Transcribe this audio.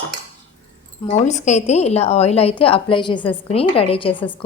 మౌల్డ్స్కి అయితే ఇలా ఆయిల్ అయితే అప్లై చేసేసుకుని రెడీ చేసేసుకుని.